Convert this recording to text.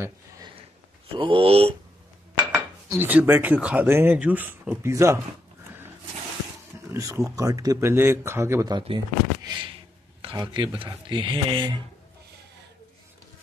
सो नीचे बैठ के खा रहे हैं जूस और पिज़्ज़ा। इसको काट के पहले खा के बताते हैं, खा के बताते हैं।